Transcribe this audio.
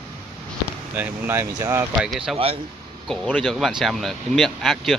Đây, hôm nay mình sẽ quay cái sóc cổ để cho các bạn xem là cái miệng ác chưa.